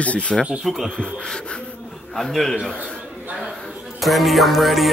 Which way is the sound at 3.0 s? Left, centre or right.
Right.